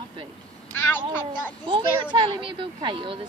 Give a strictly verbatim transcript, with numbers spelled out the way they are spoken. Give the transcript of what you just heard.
Happy. I cannot What were you telling me about Caio this?